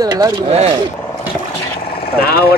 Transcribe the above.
நல்லா இருக்கு. நான்.